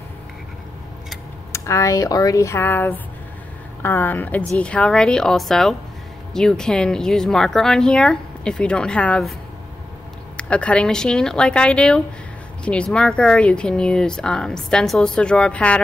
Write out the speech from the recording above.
I already have a decal ready also. You can use marker on here if you don't have a cutting machine like I do. You can use marker, you can use stencils to draw a pattern.